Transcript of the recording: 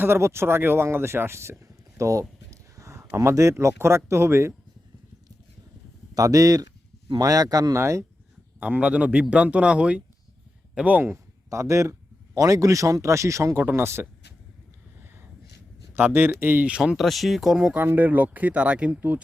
হাজার বছর আগেও বাংলাদেশে আসছে। তো আমাদের লক্ষ্য রাখতে হবে তাদের মায়া কান্নায় আমরা যেন বিভ্রান্ত না হই, এবং তাদের অনেকগুলি সন্ত্রাসী সংগঠন আছে, তাদের এই সন্ত্রাসী কর্মকাণ্ডের লক্ষ্যে তারা কিন্তু।